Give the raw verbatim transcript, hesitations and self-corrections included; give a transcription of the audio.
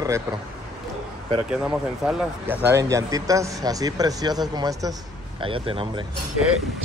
Repro. Pero aquí andamos en Salas. Ya saben, llantitas así preciosas como estas. Cállate, nombre. Qué